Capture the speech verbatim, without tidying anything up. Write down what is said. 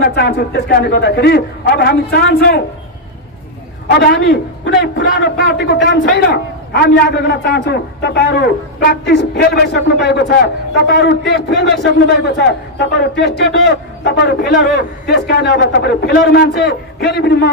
चाहन्छु। त्यस कारणले गर्दाखेरि अब हामी चाहन्छौँ, अब हामी कुनै पुरानो पार्टीको काम छैन। हामी आग्रह गर्न चाहन्छौँ, तपाईँहरू प्र्याक्टिस फेल भइसक्नु भएको छ, तपाईँहरू टेस्ट फेल भइसक्नु भएको छ, तपाईँहरू टेस्टेड हो, तपाईँहरू फेलर हो। त्यस कारणले अब तपाईँहरू फेलर मान्छे फेरि पनि म।